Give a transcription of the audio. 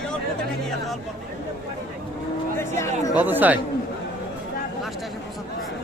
কত চাই?